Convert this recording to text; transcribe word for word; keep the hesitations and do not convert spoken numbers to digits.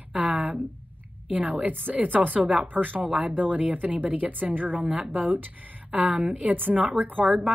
Um, you know, it's, it's also about personal liability if anybody gets injured on that boat. Um, it's not required by